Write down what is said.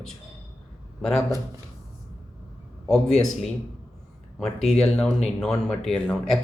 છે, બરાબર? Obviously material noun નહીં, non material noun.